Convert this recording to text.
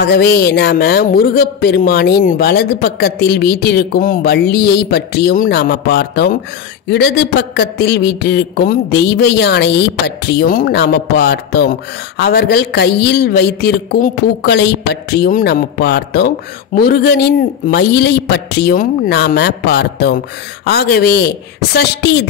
ஆகவே நாம் முருகப்பெருமானின் வலது பக்கத்தில் வீற்றிருக்கும் வள்ளியை பற்றியும் நாம் பார்த்தோம். இடது பக்கத்தில் வீற்றிருக்கும் தெய்வ யானையை பற்றியும் நாம் பார்த்தோம். அவர்கள் கையில் வைத்திருக்கும் பூக்களை பற்றியும் நாம் பார்த்தோம். முருகனின் மயிலை பற்றியும் நாம் பார்த்தோம். ஆகவே சஷ்டி.